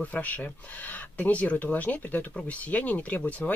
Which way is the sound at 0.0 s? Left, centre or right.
Left.